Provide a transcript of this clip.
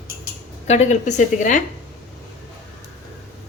கடுகல்ப்பு சேர்த்துக்கிறேன்.